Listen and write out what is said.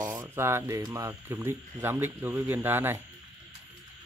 Ra để mà kiểm định, giám định đối với viên đá này.